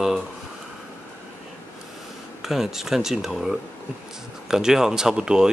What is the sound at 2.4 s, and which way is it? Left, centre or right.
Speech, centre.